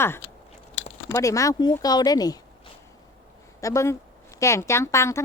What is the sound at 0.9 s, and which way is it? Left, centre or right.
Speech, centre.